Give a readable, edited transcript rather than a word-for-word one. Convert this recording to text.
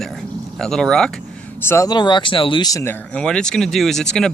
There, that little rock. So that little rock's now loose in there, and what it's going to do is it's going to